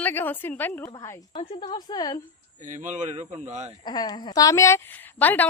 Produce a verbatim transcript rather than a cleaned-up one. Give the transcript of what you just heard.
লাগে হসিন পাইন ভাই, চিনতে পারছেন? এই মলবাড়ির রোকন ভাই। হ্যাঁ হ্যাঁ। তো আমি বাড়িটা।